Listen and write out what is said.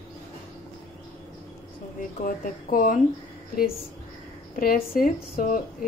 So we got a cone. Please press it so